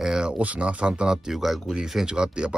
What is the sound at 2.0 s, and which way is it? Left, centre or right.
Speech, right.